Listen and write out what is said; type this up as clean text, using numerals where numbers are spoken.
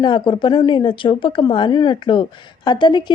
నా కృపను నేను చూపక మానినట్లు అతనికి.